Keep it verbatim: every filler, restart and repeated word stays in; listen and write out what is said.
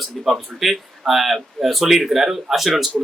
சந்திப்போம் அப்படின்னு சொல்லிட்டு ஆஹ், சொல்லியிருக்கிறாரு, அஷூரன்ஸ்.